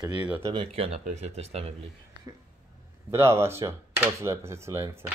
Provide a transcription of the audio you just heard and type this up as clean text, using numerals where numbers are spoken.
Kad je vidio tebe, neki on napravi sve te šta me briga. Bravo, Vašo, to su lepe seculence.